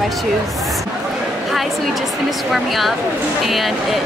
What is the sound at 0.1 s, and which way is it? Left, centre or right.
A woman's voice, centre.